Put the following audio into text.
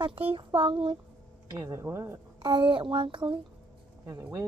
My teeth woggling? Is it what? Is it woggling? Is it wiggling?